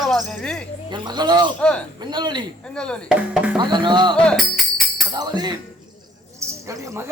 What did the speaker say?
தேவி. என் மகளோ மின்னலொளி. மின்னலொளி. மகனோ அதாவது என்னுடைய மகன்.